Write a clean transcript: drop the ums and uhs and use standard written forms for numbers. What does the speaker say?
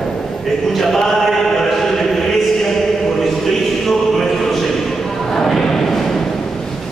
Escucha, Padre, la oración de tu Iglesia por Jesucristo nuestro Señor. Amén.